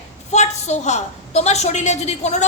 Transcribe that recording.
ফট সোহা। তোমার শরীরে যদি কোনো